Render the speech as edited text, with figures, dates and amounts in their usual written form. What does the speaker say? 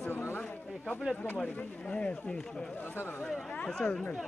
కప్పులు ఎత్తుకోమాడి. ప్రసాద్ ఉన్నాడు.